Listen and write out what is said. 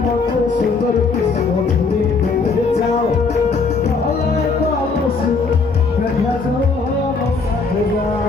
মতো সুন্দর কৃষ্ণ যদি পেতে চাও, গলায় কলসি। ব্যথা।